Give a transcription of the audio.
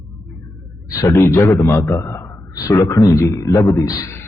ساڈی جگت ماتا سلکھنی جی لبھدی سی۔